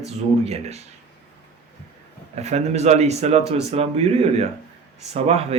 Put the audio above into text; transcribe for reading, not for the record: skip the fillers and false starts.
Zor gelir. Efendimiz Aleyhisselatü Vesselam buyuruyor ya, sabah ve